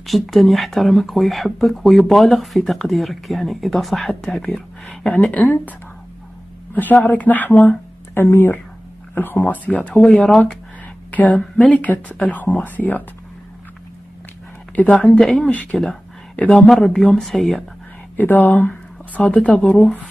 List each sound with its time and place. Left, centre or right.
0.0 s speech: centre
4.8 s speech: centre
9.5 s speech: centre
14.9 s speech: centre
15.1 s speech: centre
15.5 s speech: centre
16.6 s speech: centre
18.1 s speech: left